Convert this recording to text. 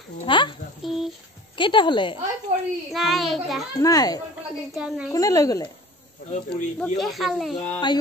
হা? কেইটা হ'লে? নাই, এটা। নাই? দুটা নাই। কোনে লৈ গ'লে? পোকে খালে।